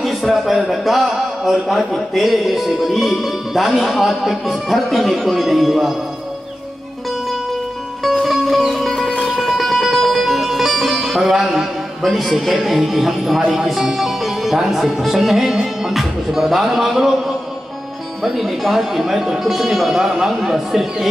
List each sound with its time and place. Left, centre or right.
0.0 s a man's voice: centre
8.0 s music: centre
15.5 s a man's voice: centre